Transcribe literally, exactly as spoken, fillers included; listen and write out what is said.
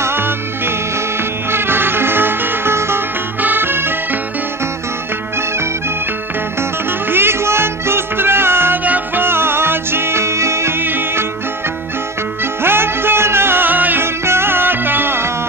Di quanto strada faci, e una giornata.